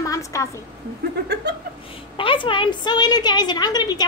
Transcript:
Mom's coffee. That's why I'm so energized and I'm going to be